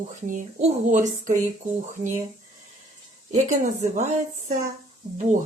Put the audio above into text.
Кухні, угорської кухні, яке називається бограч.